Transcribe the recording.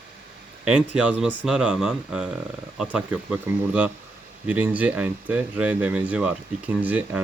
End yazmasına rağmen atak yok. Bakın, burada birinci end'de R damage'i var. İkinci.